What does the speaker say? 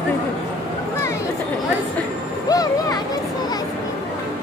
Ice cream. Ada ice cream.